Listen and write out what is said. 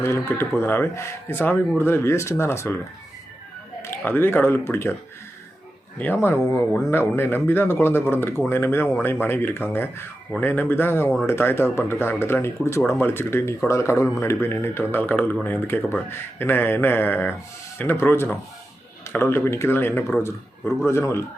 மேலும் கெட்டு போகுதுனாவே நீ சாமி கும்பிட்றதுல வேஸ்ட்டுன்னு தான் நான் சொல்லுவேன். அதுவே கடவுளுக்கு பிடிக்காது. நீ ஆமாம், உன்னை நம்பி தான் அந்த குழந்தை பிறந்திருக்கு, உன்னை நம்பி தான் உன் மனைவி இருக்காங்க, உன்னை நம்பி தான் உன்னோட தாய் தகப்பன் இருக்காங்க. இடத்துல நீ குடிச்சு உடம்பு அழிச்சிக்கிட்டு நீ கடவுள் முன்னாடி போய் நின்றுட்டு இருந்தாலும் கடவுளுக்கு உன்னை வந்து கேட்க போகிற என்ன என்ன என்ன பிரயோஜனம்? கடவுள்கிட்ட போய் நிற்கிறதுல என்ன பிரயோஜனம்? ஒரு பிரயோஜனமும் இல்லை.